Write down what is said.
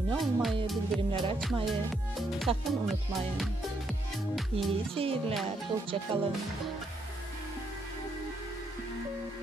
Olmayı, bildirimleri açmayı sakın unutmayın. İyi seyirler, hoşça kalın.